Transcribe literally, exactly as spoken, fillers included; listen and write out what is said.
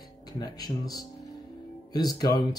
connections is going